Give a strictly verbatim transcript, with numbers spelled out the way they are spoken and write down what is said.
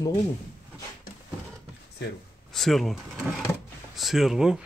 Го бул? Серво. Серво. Серво.